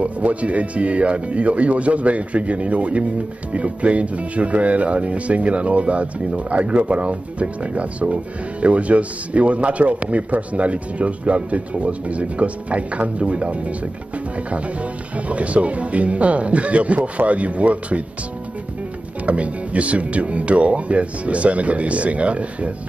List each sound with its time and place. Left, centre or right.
0.0 s speech: right
19.2 s speech: right